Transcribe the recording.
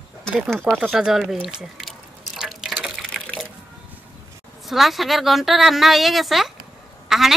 দেখুন কতটা জল বেরিয়েছে। ছোলা শাকের ঘন্ট রান্না হয়ে গেছে। এখানে।